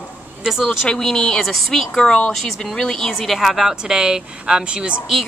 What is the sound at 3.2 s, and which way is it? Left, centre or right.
Speech, centre.